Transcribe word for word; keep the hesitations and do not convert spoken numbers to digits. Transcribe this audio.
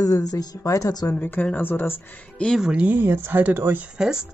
Sich weiterzuentwickeln, also das Evoli. Jetzt haltet euch fest.